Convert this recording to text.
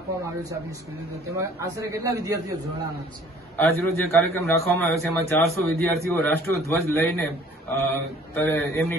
રાખવામાં આવ્યો છે આપની સ્કૂલની અંદર, તેમાં આશરે કેટલા વિદ્યાર્થીઓ જોડાણા છે? આજરોજ જે કાર્યક્રમ રાખવામાં આવ્યો છે એમાં 400 વિદ્યાર્થીઓ રાષ્ટ્રધ્વજ લઈને એમની.